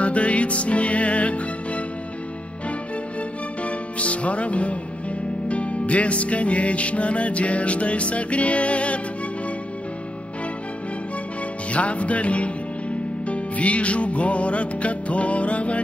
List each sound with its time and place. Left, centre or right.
0.0 s music: left
3.6 s music: left
11.7 s music: left